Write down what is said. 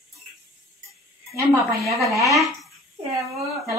ఏం పాప ఎగలే? ఏమో.